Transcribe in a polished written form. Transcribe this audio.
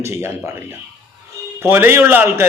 ചെയ്യാൻ പാടില്ല. പൊലയുള്ള ആൾക്കാർ.